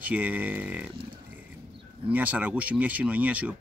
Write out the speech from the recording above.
Και μιας Αραγούς και μιας κοινωνίας η